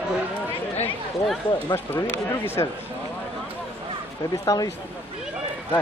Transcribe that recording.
Imaš prvi i drugi servis. Tebi je stalno isti. Daj.